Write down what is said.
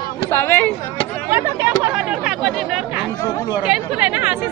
Sabe. Wato ke ko dorka ko di dorka. Ken kule na hasi.